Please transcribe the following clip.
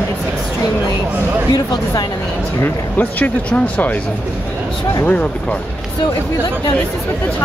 It's extremely beautiful design on the interior. Let's check the trunk size. Sure. The rear of the car. So if we look now, this is with the top.